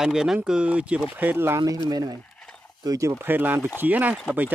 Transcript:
វាហ្នឹងគឺជាប្រភេទឡាននេះមែនហើយគឺជាប្រភេទឡានពជាណាដល់ពេល។